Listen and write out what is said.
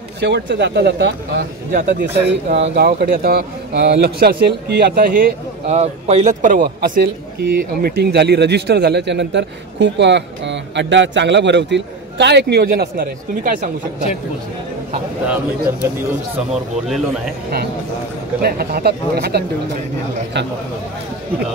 शेवटचं जाता जाता जे आता देसाई गावाकडे आता लक्ष असेल की आता हे पहिलंच पर्व असेल की मीटिंग झाली, रजिस्टर झालं, त्यानंतर खूप अड्डा चांगला भरवतील. काय एक नियोजन असणार आहे, तुम्ही काय सांगू शकता? आता आम्ही तर कधी समोर बोललेलो नाही. नाही, हातात हातात.